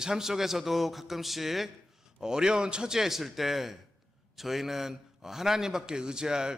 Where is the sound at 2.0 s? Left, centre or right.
Centre.